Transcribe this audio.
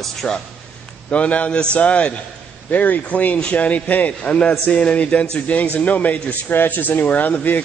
This truck. Going down this side, very clean, shiny paint. I'm not seeing any dents or dings and no major scratches anywhere on the vehicle.